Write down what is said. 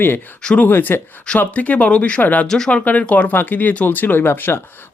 শুরু হয়েছে। সবথেকে বড় বিষয়, রাজ্য সরকারের কর ফাঁকি দিয়ে চলছিল এই ব্যবসা।